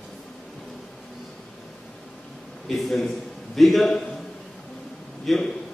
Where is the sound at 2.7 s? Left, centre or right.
Centre.